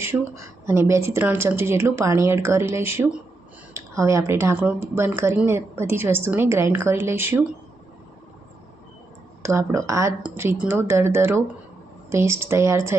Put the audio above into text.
અને 2થી 3 ચમચી જેટલું પાણી એડ કરી લઈશું. હવે આપણે ઢાંકણું બંધ કરીને બધી જ વસ્તુને ગ્રાઇન્ડ કરી લઈશું. તો આપણો આ રીતનો દરદરો પેસ્ટ તૈયાર થઈ.